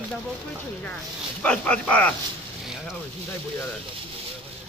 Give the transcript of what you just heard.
100，100，100啦！你还要凊彩卖啊啦。